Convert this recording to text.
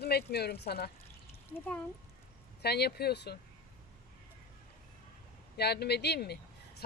Etmiyorum sana. Neden? Sen yapıyorsun. Yardım edeyim mi?